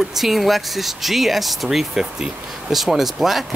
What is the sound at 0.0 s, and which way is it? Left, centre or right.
Speech, centre.